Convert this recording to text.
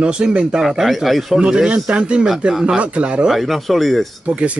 No se inventaba tanto. Hay solidez. No tenían tanta inventación. No, claro. Hay una solidez. Porque si